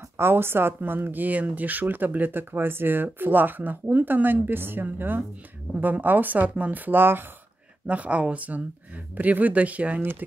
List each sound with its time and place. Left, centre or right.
0.2 s speech: right
6.4 s speech: right
6.7 s speech: right
7.8 s speech: right